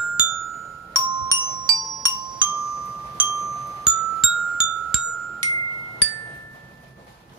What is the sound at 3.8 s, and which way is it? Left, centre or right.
Glockenspiel, centre.